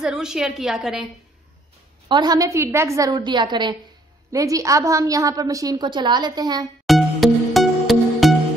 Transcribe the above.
ज़रूर शेयर किया करें और हमें फीडबैक ज़रूर दिया करें। ले जी, अब हम यहाँ पर मशीन को चला लेते हैं।